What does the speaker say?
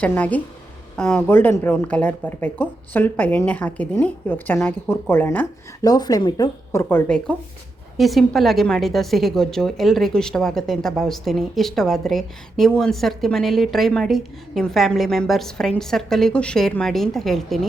ಚೆನ್ನಾಗಿ golden brown colour ಬರಬೇಕು. ಸ್ವಲ್ಪ ಎಣ್ಣೆ ಹಾಕಿದ್ದೀನಿ. ಇವಾಗ ಚೆನ್ನಾಗಿ ಹುರ್ಕೊಳ್ಳೋಣ. ಲೋ ಫ್ಲೇಮ್ ಇಟ್ಟು ಹುರ್ಕೊಳ್ಬೇಕು. ಈ ಸಿಂಪಲ್ಲಾಗಿ ಮಾಡಿದ ಸಿಹಿ ಗೊಜ್ಜು ಎಲ್ರಿಗೂ ಇಷ್ಟವಾಗುತ್ತೆ ಅಂತ ಭಾವಿಸ್ತೀನಿ. ಇಷ್ಟವಾದರೆ ನೀವು ಒಂದು ಸರ್ತಿ ಮನೆಯಲ್ಲಿ ಟ್ರೈ ಮಾಡಿ, ನಿಮ್ಮ family members, friends ಸರ್ಕಲಿಗೂ share ಮಾಡಿ ಅಂತ ಹೇಳ್ತೀನಿ.